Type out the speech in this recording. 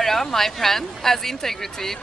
My friend, has integrity.